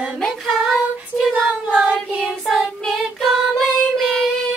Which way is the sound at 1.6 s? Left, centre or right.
Centre.